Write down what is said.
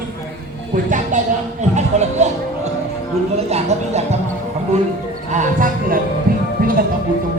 ก๋วยจั๊บได้นะไม่ได้คนละเรื่อง บุญคนละอย่างถ้าพี่อยากทำบุญสร้างเขื่อนพี่ก็ต้องทำบุญตรง